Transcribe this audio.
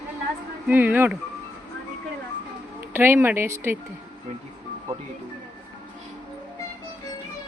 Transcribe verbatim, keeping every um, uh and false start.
ಹ್ಞೂ, ನೋಡು, ಟ್ರೈ ಮಾಡಿ, ಎಷ್ಟೈತೆ? Twenty four forty two.